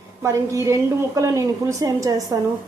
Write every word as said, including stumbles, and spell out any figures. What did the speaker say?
మరి ఇంక ఈ రెండు ముక్కలు నేను పులుసు ఏం చేస్తాను?